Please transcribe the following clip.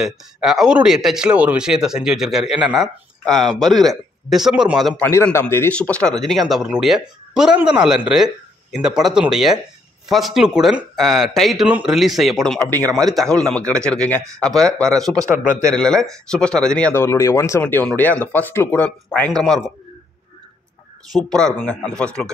அவருடைய டச்சில் ஒரு விஷயத்தை செஞ்சு வச்சிருக்காரு. என்னன்னா, வருகிற டிசம்பர் மாதம் 12ஆம் தேதி சூப்பர் ஸ்டார் ரஜினிகாந்த் அவர்களுடைய பிறந்த நாள் அன்று இந்த படத்தினுடைய ஃபர்ஸ்ட் லுக்குடன் டைட்டிலும் ரிலீஸ் செய்யப்படும் அப்படிங்கிற மாதிரி தகவல் நமக்கு கிடைச்சிருக்குங்க. அப்போ வர super star birthday இல்லை, சூப்பர் ஸ்டார் ரஜினிகாந்த் அவர்களுடைய 171 அந்த ஃபர்ஸ்ட் லுக் கூட பயங்கரமாக இருக்கும், சூப்பராக இருக்குங்க அந்த ஃபர்ஸ்ட் லுக்.